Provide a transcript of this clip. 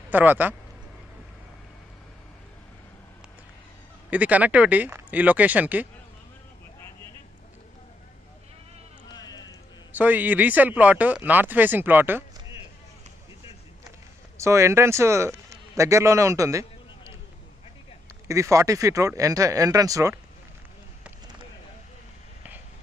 తర్వాత ఇది కనెక్టివిటీ ఈ లొకేషన్కి. సో ఈ resale plot north facing plot. So entrance దగ్గరలోనే ఉంటుంది. ఇది 40 feet road entrance road.